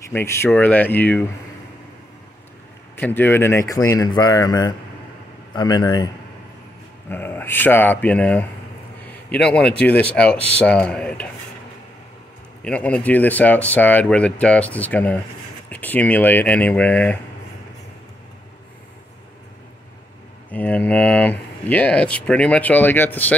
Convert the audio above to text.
Just make sure that you can do it in a clean environment. I'm in a shop, you know. You don't want to do this outside. You don't want to do this outside where the dust is going to accumulate anywhere. And yeah, it's pretty much all I got to say.